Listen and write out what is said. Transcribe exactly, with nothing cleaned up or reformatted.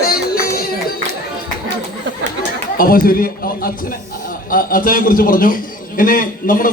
അപ്പൊ ശരി, അ- അച്ഛനെ അ- അ- അച്ഛനെ കുറിച്ച് പറഞ്ഞു. ഇനി നമ്മുടെ.